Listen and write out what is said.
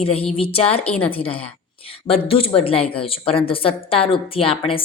રહી, વિચાર એ નથી રહ્યા. બધું જ બદલાઈ ગયું છે, પરંતુ સત્તા રૂપથી આપણે.